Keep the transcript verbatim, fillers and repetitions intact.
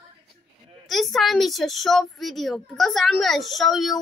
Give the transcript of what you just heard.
This time it's a short video because I'm gonna show you.